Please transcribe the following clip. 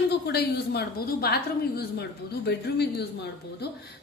ಕೂಡ ಯೂಸ್ ಮಾಡ್ಬೋದು, ಬಾತ್ರೂಮಿಗೆ ಯೂಸ್ ಮಾಡ್ಬೋದು, ಬೆಡ್ರೂಮಿಗೆ ಯೂಸ್ ಮಾಡ್ಬೋದು.